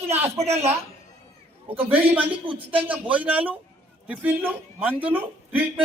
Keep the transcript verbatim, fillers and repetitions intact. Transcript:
హాస్పిటల్లో ఒక వెయ్యి మందికి ఉచితంగా భోజనాలు, టిఫిన్లు, మందులు, ట్రీట్మెంట్.